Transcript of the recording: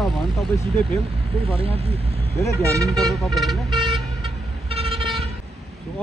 भने तपाईँ सिधै फेल। त्यही भएर यहाँ चाहिँ धेरै ध्यान दिनुपर्छ तपाईँहरूले।